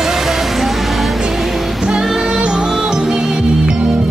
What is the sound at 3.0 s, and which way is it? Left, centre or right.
Music, centre.